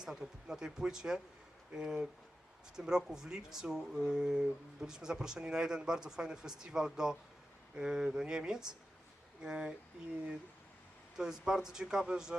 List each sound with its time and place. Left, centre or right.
0.0 s speech: centre
11.2 s speech: centre